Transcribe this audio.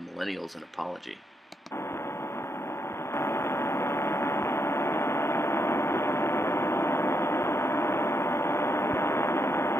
Millennials an apology.